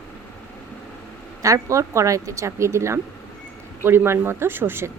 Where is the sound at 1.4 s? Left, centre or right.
Right.